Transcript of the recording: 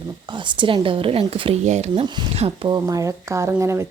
First 2 അവർ ഞങ്ങൾക്ക് free ആയിരുന്നു. അപ്പോൾ മഴക്കാറിങ്ങനെ.